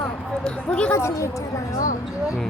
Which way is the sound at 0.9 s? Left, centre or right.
Left.